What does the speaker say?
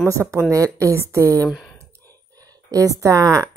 Vamos a poner esta.